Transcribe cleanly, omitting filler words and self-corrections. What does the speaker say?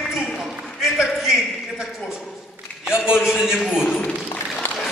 Думал, это гений, это космос. Я больше не буду.